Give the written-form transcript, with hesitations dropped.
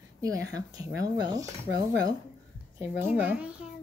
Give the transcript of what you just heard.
You want to have, okay, row, row, row, row. Okay, row, row.